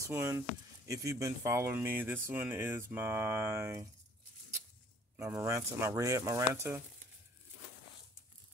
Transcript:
This one, if you've been following me, this one is my Maranta, my red Maranta.